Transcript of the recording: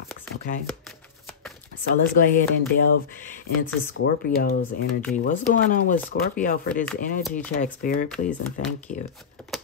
Okay? So let's go ahead and delve into Scorpio's energy. What's going on with Scorpio for this energy check, Spirit, please and thank you.